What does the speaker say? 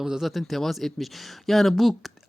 Zaten temas etmiş. Yani bu.